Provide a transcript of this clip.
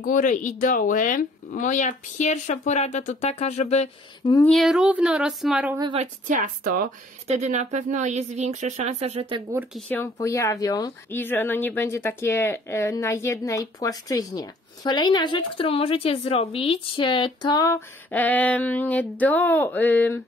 Góry i doły. Moja pierwsza porada to taka, żeby nierówno rozsmarowywać ciasto. Wtedy na pewno jest większa szansa, że te górki się pojawią i że ono nie będzie takie na jednej płaszczyźnie. Kolejna rzecz, którą możecie zrobić, to do